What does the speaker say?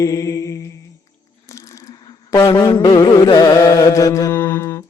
പണ്ടൊരു രാജൻ.